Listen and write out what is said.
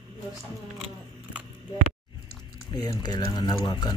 Ayan, kailangan hawakan.